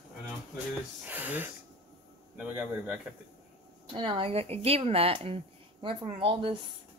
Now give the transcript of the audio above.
I know. Look at this. This. Never got rid of it. I kept it. I know. I gave him that and went from all this.